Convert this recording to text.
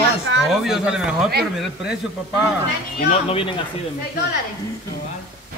Obvio, sale mejor, pero mira el precio, papá. Y no vienen así de $6.